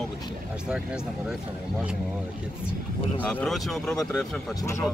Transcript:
Moguće. A šta ak ne znamo refren, jel možemo ove kitice? A prvo ćemo probati refren pa ćemo.